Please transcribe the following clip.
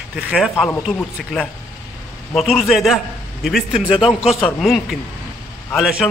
تخاف على موتور موتوسيكلها. موتور زي ده ببستم زي ده انكسر، ممكن علشان.